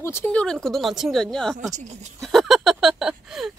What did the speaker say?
뭐 챙겨오려놓고 넌 안 챙겼냐? 많이 챙기더라.